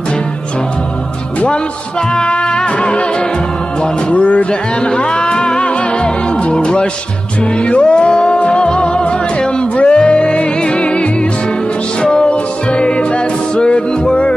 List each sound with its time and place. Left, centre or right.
1.5 s music: left
4.1 s music: left
4.7 s music: left